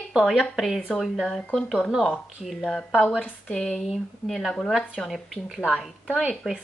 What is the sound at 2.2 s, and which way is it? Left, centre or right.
Speech, centre.